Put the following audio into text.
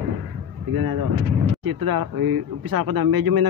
Tignan na ito. Ito na, umpisa ko na. Medyo may